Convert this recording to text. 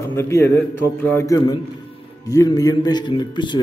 Bir yere toprağa gömün. 20-25 günlük bir süre.